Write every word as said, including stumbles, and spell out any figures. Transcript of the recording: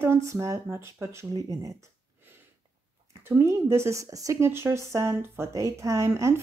Don't smell much patchouli in it. To me, this is a signature scent for daytime and